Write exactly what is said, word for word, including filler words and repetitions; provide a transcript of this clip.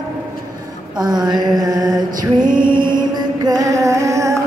Or a dream girl.